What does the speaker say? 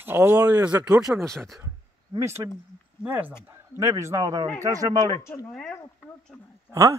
Ovo je zaključano sad. Mislim, ne znam, ne bih znao da vam kažem, ali... Otključano je, evo, otključano je. A?